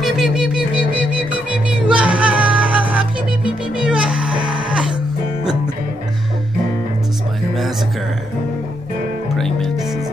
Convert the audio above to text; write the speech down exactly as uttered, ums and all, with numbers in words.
Pew, pew, pew, pew, pew, pew, pew, pew, pew, pew, ah! Pew, pew, pew, pew, pew, ah! It's a spider massacre. Praying mantises.